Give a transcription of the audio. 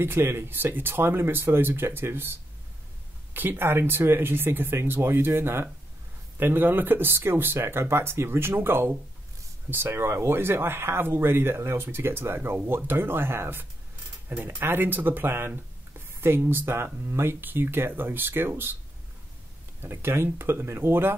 Clearly, set your time limits for those objectives. Keep adding to it as you think of things while you're doing that. Then go and look at the skill set, go back to the original goal and say, right, what is it I have already that allows me to get to that goal? What don't I have? And then add into the plan things that make you get those skills. And again, put them in order.